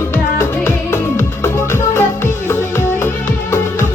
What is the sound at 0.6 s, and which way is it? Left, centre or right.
Music, left.